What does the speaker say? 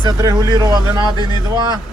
Отрегулювали на 1,2.